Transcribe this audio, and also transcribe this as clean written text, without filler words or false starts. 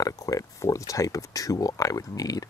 Adequate for the type of tool I would need.